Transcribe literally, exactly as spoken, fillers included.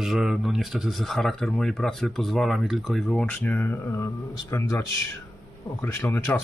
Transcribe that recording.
Że no niestety charakter mojej pracy pozwala mi tylko i wyłącznie spędzać określony czas.